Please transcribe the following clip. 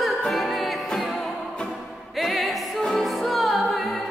Sortilegio es un suave.